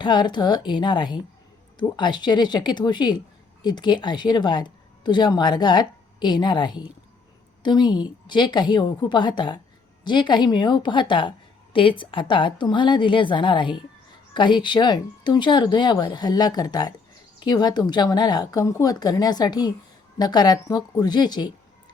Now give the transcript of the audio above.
अर्थ येणार आहे. तू आश्चर्यचकित होशील इतके आशीर्वाद तुझ्या मार्गात येणार आहे. तुम्ही जे काही ओळखू पाहता, जे काही मिळवू पाहता, तेच आता तुम्हाला दिले जाणार आहे. काही क्षण तुमच्या हृदयावर हल्ला करतात किंवा तुमच्या मनाला कमकुवत करण्यासाठी नकारात्मक ऊर्जेचे.